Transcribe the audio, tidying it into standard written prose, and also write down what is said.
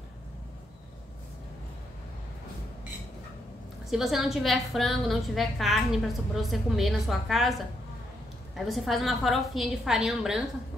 Se você não tiver frango, não tiver carne pra você comer na sua casa, aí você faz uma farofinha de farinha branca.